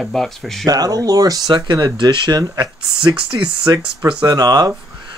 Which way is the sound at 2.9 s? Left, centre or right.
Right.